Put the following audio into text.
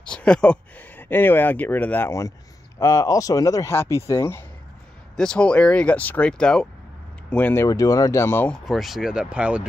So anyway, I'll get rid of that one. Also, another happy thing, this whole area got scraped out when they were doing our demo. Of course, you got that pile of